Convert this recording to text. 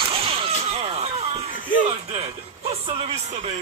You're dead. Hasta la vista, baby.